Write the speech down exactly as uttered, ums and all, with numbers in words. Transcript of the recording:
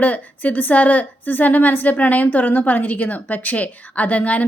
Sidhu sir Sidhu സാറിന്റെ മനസ്സിലെ പ്രണയം തുറന്നു പറഞ്ഞിരിക്കുന്നു. പക്ഷേ അതെങ്ങാനും.